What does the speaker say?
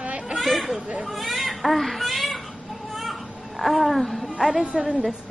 はい、ありがとうございます。ああ、あれするんですか？